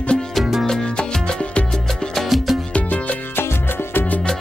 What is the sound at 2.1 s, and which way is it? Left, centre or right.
Music, centre.